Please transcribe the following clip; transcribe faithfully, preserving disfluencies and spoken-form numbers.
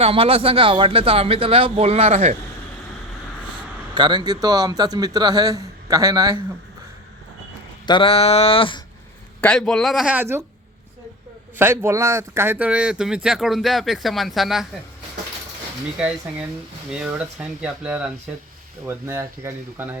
आम्हाला सांगा, वाटलं तर आम्ही त्याला बोलणार आहे, कारण की तो आमचाच मित्र आहे. काही नाही तर अं, काही बोलणार आहे अजून साहेब? बोलणार काहीतरी तुमच्याकडून द्या अपेक्षा माणसांना. मी काय सांगेन, मी एवढंच सांगेन की आपल्या रानशेत वदना या ठिकाणी दुकान आहे.